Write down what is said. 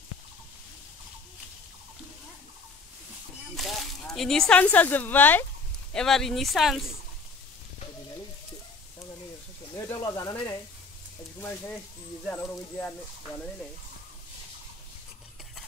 इनि चान्सआ जोब्बाय, एबार इनि चान्स। जाना नायनाय। जानाव दं जाना नायनाय।